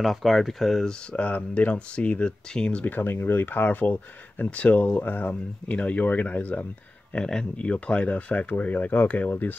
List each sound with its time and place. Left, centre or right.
0.0 s speech: centre
1.1 s speech: centre
2.8 s speech: left
7.2 s speech: centre